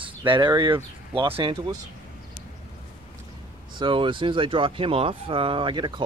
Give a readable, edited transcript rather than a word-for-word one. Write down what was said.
That area of Los Angeles. So as soon as I drop him off, I get a call.